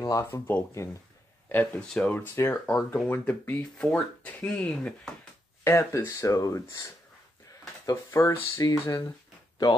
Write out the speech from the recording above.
Life of Vulkin episodes. There are going to be 14 episodes. The first season, the